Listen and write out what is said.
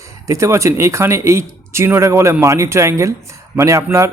দেখতে পাচ্ছেন এখানে এই চিহ্নটাকে বলে মানি ট্রায়াঙ্গেল, মানে আপনার।